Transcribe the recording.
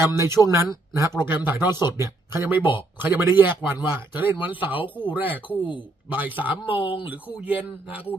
ในช่วงนั้นนะฮะโปรแกรมถ่ายทอดสดเนี่ยเขายังไม่บอกเขายังไม่ได้แยกวันว่า จะเล่นวันเสาร์คู่แรกคู่บ่าย3 โมงหรือคู่เย็นนะคู่